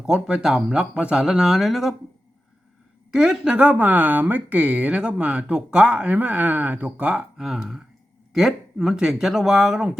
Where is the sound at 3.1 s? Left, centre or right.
Centre.